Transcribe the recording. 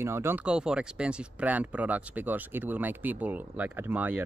Don't go for expensive brand products because it will make people like admire.